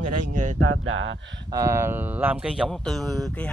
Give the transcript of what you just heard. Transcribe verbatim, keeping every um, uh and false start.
Ở đây người ta đã à, làm cây giống từ cây.